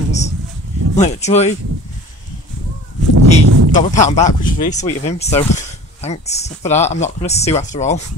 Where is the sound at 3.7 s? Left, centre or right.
Left.